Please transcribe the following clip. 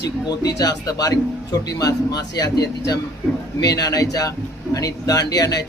कोतीचा असतं, बारीक छोटी मासे आहे तिच्या मेण आणायचा आणि दांडी आणायची.